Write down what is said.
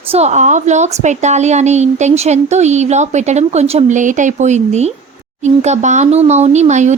So ఆ vlogs పెట్టాలి అనే ఇంటెన్షన్తో ఈ వ్లాగ్ పెట్టడం కొంచెం లేట్ అయిపోయింది. ఇంకా భాను, మౌని, మయూరి.